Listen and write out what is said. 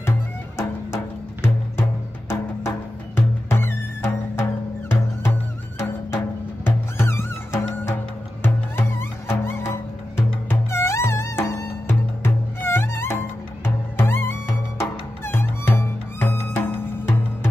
(no speech)